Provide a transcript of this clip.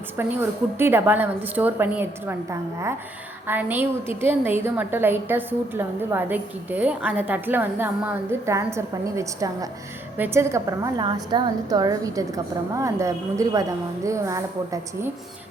Mix பண்ணி ஒரு குட்டி டப்பாவில் வந்து ஸ்டோர் பண்ணி எடுத்துகிட்டு வந்துட்டாங்க. நெய் ஊற்றிட்டு அந்த இது மட்டும் லைட்டாக சூட்டில் வந்து வதக்கிட்டு அந்த தட்டில் வந்து அம்மா வந்து ட்ரான்ஸ்ஃபர் பண்ணி வச்சுட்டாங்க. வச்சதுக்கப்புறமா லாஸ்ட்டாக வந்து தொழவிட்டதுக்கப்புறமா அந்த முந்திரி பாதாமை வந்து மேலே போட்டாச்சு.